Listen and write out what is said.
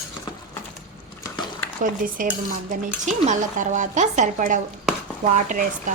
కొద్దిసేపు మగ్గనిచ్చి మళ్ళీ తర్వాత సరిపడా వాటర్ వేస్తాను.